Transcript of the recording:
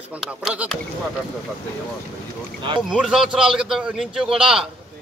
3 సంవత్సరాల నుంచి కూడా.